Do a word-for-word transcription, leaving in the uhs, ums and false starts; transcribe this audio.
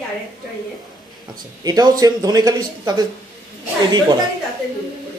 আরেকটা ইয়ে। আচ্ছা, এটাও সেম ধনেখালি তাদের এদিকে করা। তাঁতের।